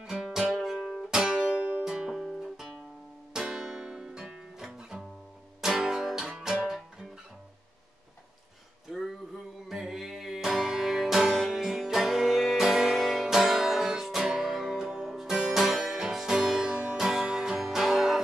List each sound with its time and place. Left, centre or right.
0.0 s music: centre
1.4 s music: right
1.9 s music: centre
8.9 s a sound: centre
9.7 s music: centre